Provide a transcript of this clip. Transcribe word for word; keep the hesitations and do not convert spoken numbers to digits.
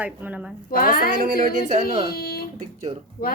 Type mo naman. Tawas ang ilong ni Lord sa ano ah, picture.